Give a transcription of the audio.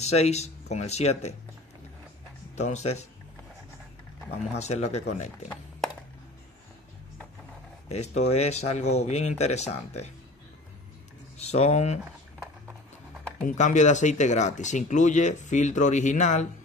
6 con el 7. Entonces vamos a hacer lo que conecten. Esto es algo bien interesante. Son un cambio de aceite gratis. Incluye filtro original.